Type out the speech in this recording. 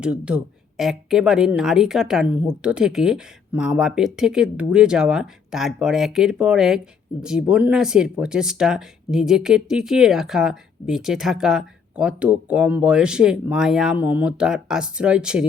যুদ্ধ, এক্কেবারে নাড়ি কাটার মুহূর্ত থেকে মা বাপের থেকে দূরে যাওয়া, তারপর একের পর এক জীবন্যাসের প্রচেষ্টা, নিজেকে টিকিয়ে রাখা, বেঁচে থাকা, কত কম বয়সে মায়া মমতার আশ্রয় ছেড়ে।